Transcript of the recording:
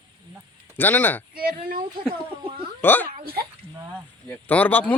জানে না? ও? তোমার বাপ।